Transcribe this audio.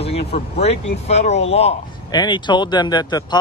Him for breaking federal law. And he told them that the